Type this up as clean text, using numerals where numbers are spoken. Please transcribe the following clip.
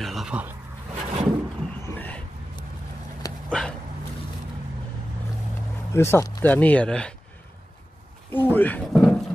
I alla fall. Det satt där nere. Oj.